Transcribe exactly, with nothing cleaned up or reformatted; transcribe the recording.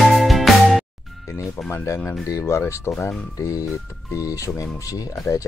Ini pemandangan di luar restoran di tepi Sungai Musi. Ada.